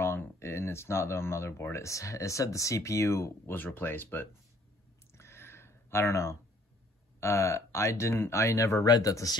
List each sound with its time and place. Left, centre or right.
0.0 s speech: left
3.4 s speech: left
5.1 s a sound: left
7.2 s speech: left
8.8 s speech: left